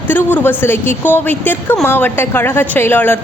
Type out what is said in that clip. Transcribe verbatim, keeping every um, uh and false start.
திருவுருவ சிலைக்கு கோவை தெற்கு மாவட்ட கழக செயலாளர்.